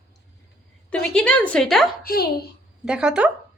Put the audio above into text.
তুমি কিনে আনছো এটা? হ্যাঁ। দেখো তো।